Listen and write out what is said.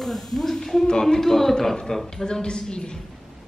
Nossa, ficou muito louca. Top, top, top. Vou fazer um desfile.